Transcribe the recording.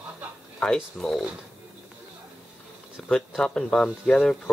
Ice mold. To put top and bottom together, pour